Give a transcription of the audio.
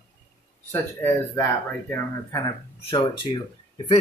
Such as that right there. I'm going to kind of show it to you. If it